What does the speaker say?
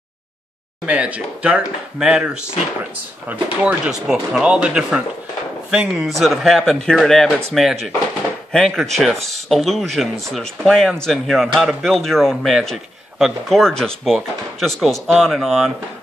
Magic, Dark Matter Secrets. A gorgeous book on all the different things that have happened here at Abbott's Magic. Handkerchiefs, illusions, there's plans in here on how to build your own magic. A gorgeous book. Just goes on and on.